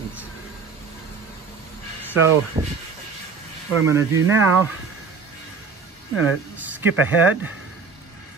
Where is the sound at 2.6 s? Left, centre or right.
Centre.